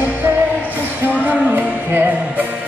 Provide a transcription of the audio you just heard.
Pese su amiche.